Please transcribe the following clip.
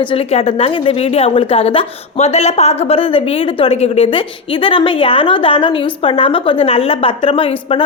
சொல்லி கேட்டிருந்தாங்க. இந்த வீடியோ அவங்களுக்காக தான். முதல்ல பார்க்க போகிறது இந்த வீடு துடைக்கக்கூடியது. இதை நம்ம ஏனோ தானோன்னு யூஸ் பண்ணாமல் கொஞ்சம் நல்லா பத்திரமா யூஸ் பண்ணால்.